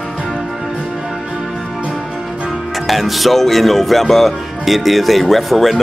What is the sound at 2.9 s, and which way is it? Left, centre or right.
Speech, centre.